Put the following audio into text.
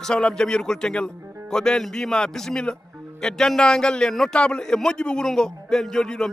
Sawlam Jam Yeru Kol Tengel, ko ɓeen mbiima bisimilla e denndaangal les notables e moƴƴuɓe wuro ngo, ɓeen jooɗii ɗo.